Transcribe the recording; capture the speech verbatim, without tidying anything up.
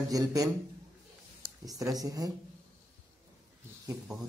Gel pen इस तरह से है, ये बहुत।